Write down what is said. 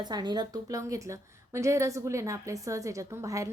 चाळणीला तूप लावून घेतलं म्हणजे हे रसगुल्ले ना आपले सहज याच्यातून बाहेर.